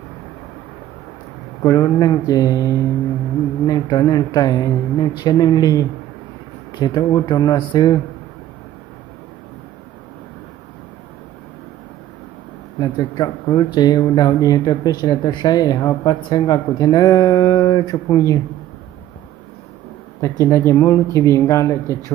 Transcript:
Kuv lub neej ces neej rov neej rais, neej tshiab neej lig, khiav rau ub rau no xwb. Los tsom kuv lub tsev ua dog dig rau peb sawv daws tau saib es ho pab txhawb nqa kuv thiab nawb tsoom phooj ywg. Tag kis no ces muab lub TV nqa lawm ces tshuav.